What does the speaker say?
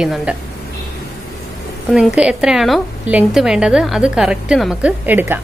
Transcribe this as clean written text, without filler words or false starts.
ചെയ്യുന്നുണ്ട്. അപ്പം നിങ്ങൾക്ക് എത്രയാണോ ലെങ്ത് വേണ്ടത് അത് കറക്റ്റ് നമുക്ക് എടുക്കാം.